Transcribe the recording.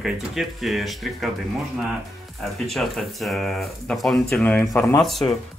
Этикетки, штрих-коды. Можно печатать дополнительную информацию.